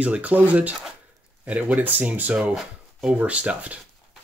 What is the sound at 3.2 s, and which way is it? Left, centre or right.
Speech, right.